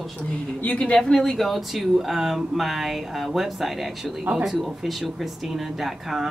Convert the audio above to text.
Social media? You can definitely go to my website, actually. Go to officialchristina.com.